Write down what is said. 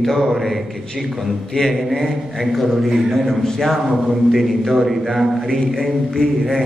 Che ci contiene, eccolo lì, noi non siamo contenitori da riempire.